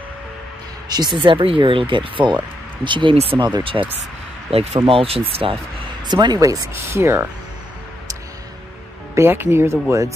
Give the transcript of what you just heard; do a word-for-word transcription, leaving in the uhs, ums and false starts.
She says every year it'll get fuller. And she gave me some other tips, like for mulch and stuff. So anyways, here, back near the woods,